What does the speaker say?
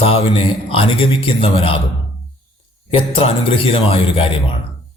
കർത്താവിനെ അനുഗമിക്കുന്നവനാകും. എത്ര അനുഗ്രഹീതമായൊരു കാര്യമാണ്.